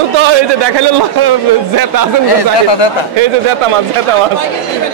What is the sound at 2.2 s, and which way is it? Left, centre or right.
Speech, left.